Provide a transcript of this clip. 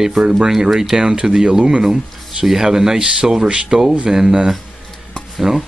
Paper to bring it right down to the aluminum, so you have a nice silver stove, and you know,